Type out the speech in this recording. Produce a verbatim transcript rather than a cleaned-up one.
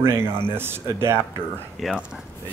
Ring on this adapter. Yeah.